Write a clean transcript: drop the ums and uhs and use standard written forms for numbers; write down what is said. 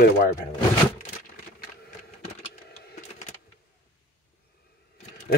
Wire panels.